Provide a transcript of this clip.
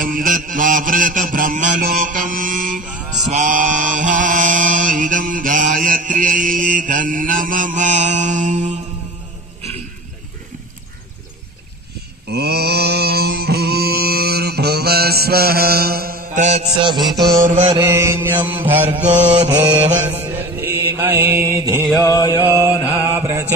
दत्त्वा व्रजत ब्रह्मलोकम् स्वाहा। इदं गायत्र्यै तन्नमः। ॐ भूर्भुवस्वः तत्सवितुर्वरेण्यं भर्गो देवस्य धीमहि धियो यो न।